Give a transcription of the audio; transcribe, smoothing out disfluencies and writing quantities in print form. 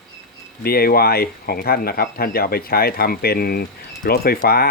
DIY ของท่านนะครับ ท่านจะเอาไปใช้ทำเป็นรถไฟฟ้า